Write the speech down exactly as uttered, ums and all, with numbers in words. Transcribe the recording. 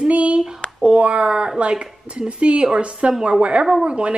Disney or like Tennessee or somewhere, wherever we're going to.